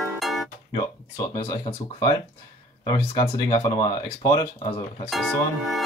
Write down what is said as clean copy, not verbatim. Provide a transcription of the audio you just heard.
Ja, so hat mir das eigentlich ganz gut gefallen. Dann habe ich das ganze Ding einfach nochmal exported, also hört sich das so an.